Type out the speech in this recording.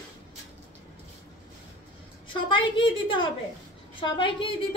সবাইকেই দিতে হবে, সবাইকেই দিতে।